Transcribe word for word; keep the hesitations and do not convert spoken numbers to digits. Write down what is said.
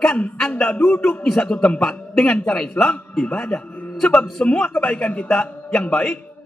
Kan Anda duduk di satu tempat dengan cara Islam, ibadah. Sebab semua kebaikan kita yang baik.